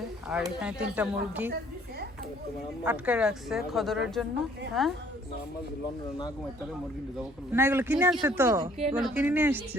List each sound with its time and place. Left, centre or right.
0.3 s a woman's voice: centre
2.8 s a woman's voice: centre
7.2 s speech: centre